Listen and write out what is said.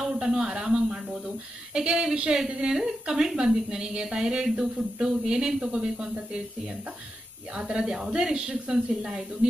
ಊಟನೂ ಆರಾಮಾಗಿ ಮಾಡ್ಬೋದು. ಯಾಕೆ ಈ ವಿಷಯ ಹೇಳ್ತಿದ್ದೀನಿ ಅಂದ್ರೆ, ಕಮೆಂಟ್ ಬಂದಿತ್ತು ನನಗೆ, ಥೈರಾಯ್ಡ್ ಫುಡ್ಡು ಏನೇನು ತಗೋಬೇಕು ಅಂತ ತಿಳಿಸಿ ಅಂತ. ಆ ಥರದ್ದು ಯಾವುದೇ ರಿಸ್ಟ್ರಿಕ್ಷನ್ಸ್ ಇಲ್ಲ ಇದು.